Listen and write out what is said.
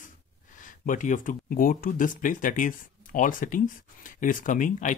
But you have to go to this place, that is all settings. It is coming. I